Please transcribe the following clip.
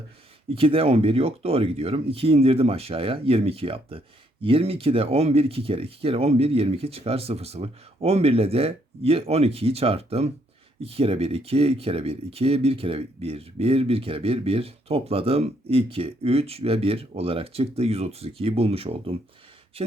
2'de 11 yok. Doğru gidiyorum. 2'yi indirdim aşağıya. 22 yaptı. 22'de 11 2 kere. 2 kere 11 22 çıkar 0 0. 11 ile de 12'yi çarptım. 2 kere 1 2, 2 kere 1 2, 1 kere 1 1, 1 kere 1 1. Topladım. 2, 3 ve 1 olarak çıktı. 132'yi bulmuş oldum. Şimdi